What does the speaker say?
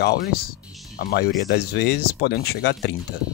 joules, a maioria das vezes, podendo chegar a 30.